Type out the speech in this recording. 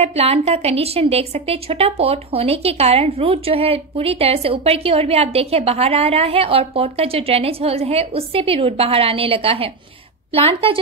Plant का condition देख सकते हैं, छोटा पॉट होने के कारण रूट जो है पूरी तरह से ऊपर की ओर भी आप देखें बाहर आ रहा है और पॉट का जो ड्रेनेज होल है उससे भी रूट बाहर आने लगा है। प्लांट का जो